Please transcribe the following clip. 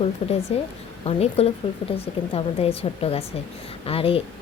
ফুল ফুটেছে, অনেকগুলো ফুল ফুটেছে কিন্তু আমাদের এই ছোট্ট গাছে। আর এই